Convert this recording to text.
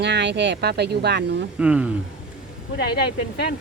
ง่ายแท้ป้าไปอยู่บ้านหนู อืม ผู้ใดได้เป็นแฟน